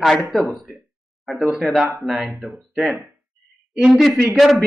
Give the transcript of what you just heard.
അടുത്ത ക്വസ്റ്റ്യൻ ഏതാ? Ninth question. In the figure.